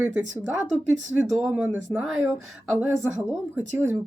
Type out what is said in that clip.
Цю дату підсвідомо, не знаю, але загалом хотілося б.